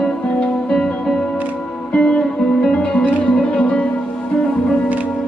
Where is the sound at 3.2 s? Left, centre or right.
Left.